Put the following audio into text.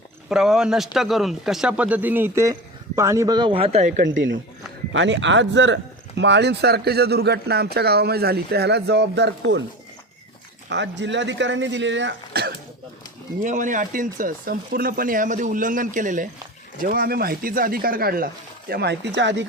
प्रवाह नष्ट करून कशा पद्धतीने इथे पाणी बघा वाहत आहे कंटिन्यू. आणि आज जर माळींसारखी जर दुर्घटना आमच्या गावामध्ये झाली तर ह्याला जबाबदार कोण? आज जिल्हाधिकाऱ्यांनी दिलेल्या नियम आणि अटींचं संपूर्णपणे ह्यामध्ये उल्लंघन केलेलं आहे. जेव्हा आम्ही माहितीचा अधिकार काढला, त्या माहितीच्या अधिकार.